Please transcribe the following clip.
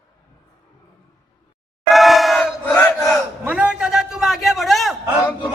मनोज दादा, तुम आगे बढ़ो.